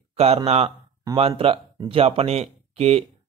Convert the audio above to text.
करना, मंत्र जपने के।